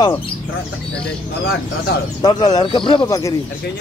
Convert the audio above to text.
Trotol. Total harga berapa Pak Geri? Harganya